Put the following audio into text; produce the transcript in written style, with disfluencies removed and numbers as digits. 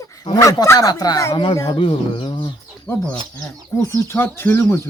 তোমার কথাবার্তা। আমার ভাবি হবে। বাবা, কচু ছাড় ছেলে মধ্যে।